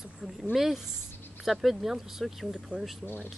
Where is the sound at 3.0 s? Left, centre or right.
Left.